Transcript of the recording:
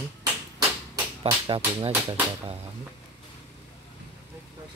Pasca bunga juga sudah paham.